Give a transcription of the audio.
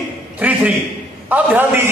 3 3। अब ध्यान दीजिए।